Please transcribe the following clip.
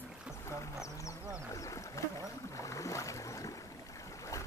Sarma peynir var mı?